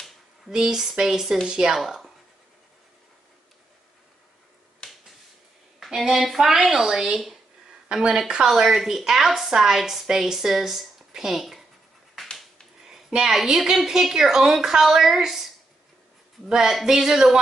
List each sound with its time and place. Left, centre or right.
0.5 s a woman's voice: centre
1.9 s writing: centre
4.8 s finger snapping: centre
5.9 s a woman's voice: centre
12.2 s finger snapping: centre
12.8 s a sound: centre
13.4 s a woman's voice: centre